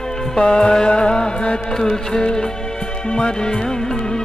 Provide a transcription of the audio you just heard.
पाया है तुझे मरियम।